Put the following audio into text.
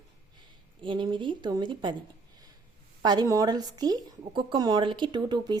8, 9, 10. 10 మోడల్స్కి ఒక్కొక్క మోడల్కి 2 2 పీస్.